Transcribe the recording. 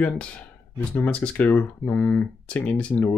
Blyant, hvis nu man skal skrive nogle ting ind i sin note.